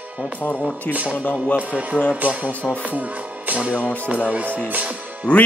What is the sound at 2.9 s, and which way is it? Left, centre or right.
Speech, right.